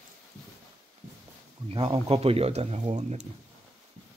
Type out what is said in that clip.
Kun nämä on kopioita nämä huoneet.